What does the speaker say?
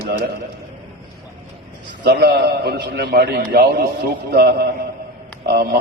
ಇದ್ದಾರೆ. ಸ್ಥಳ ಪರಿಶೀಲನೆ ಮಾಡಿ ಯಾವುದು ಸೂಕ್ತ.